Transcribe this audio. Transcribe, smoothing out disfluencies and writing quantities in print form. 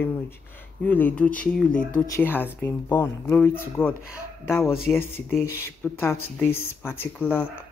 Much. Yul Edochie has been born. Glory to God. That was yesterday. She put out this particular.